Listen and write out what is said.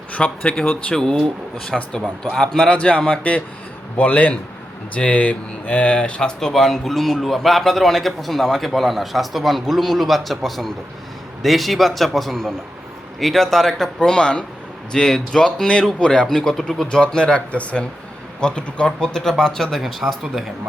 সব থেকে হচ্ছে ও স্বাস্থ্যবান। তো আপনারা যে আমাকে বলেন যে স্বাস্থ্যবান গুলুমুলু, বা আপনাদের অনেকে পছন্দ, আমাকে বলা না, স্বাস্থ্যবান গুলুমুলু বাচ্চা পছন্দ, দেশি বাচ্চা পছন্দ না, এটা তার একটা প্রমাণ যে যত্নের উপরে আপনি কতটুকু যত্নে রাখতেছেন, কতটুকু। আর প্রত্যেকটা বাচ্চা দেখেন, স্বাস্থ্য দেখেন।